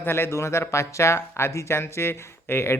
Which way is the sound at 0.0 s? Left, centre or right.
Left.